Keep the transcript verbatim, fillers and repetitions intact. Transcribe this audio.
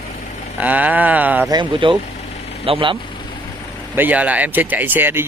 À, thấy không cô chú? Đông lắm. Bây giờ là em sẽ chạy xe đi.